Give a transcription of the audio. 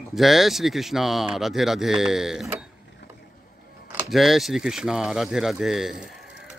Jai Shri Krishna, Radhe Radhe. Jai Shri Krishna, Radhe Radhe.